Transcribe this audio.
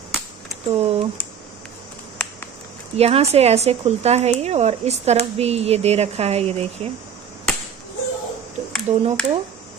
तो यहाँ से ऐसे खुलता है ये, और इस तरफ भी ये दे रखा है, ये देखिए। तो दोनों को।